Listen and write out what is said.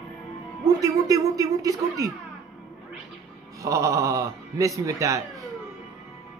Whoopty, whoopty, whoopty, whoopty, scoopty. Ah, miss me with that.